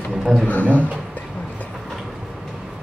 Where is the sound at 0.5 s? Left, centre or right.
Left.